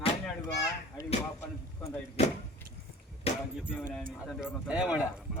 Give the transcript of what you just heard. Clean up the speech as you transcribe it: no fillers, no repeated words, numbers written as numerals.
ఆయన అడుగు అడిగి బాగా పని చూసుకొని రైట్కి చెప్పి. ఏమడా?